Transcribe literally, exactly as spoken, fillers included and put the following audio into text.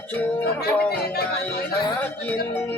ชูกล้องใหม่หากิน